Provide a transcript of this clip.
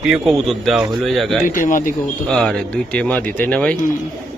প্রিয় কবুতর দেওয়া হলো এই জায়গায়। দুইটাই মাদি কবুতর। আরে দুইটে মাদি, তাই না ভাই? হুম।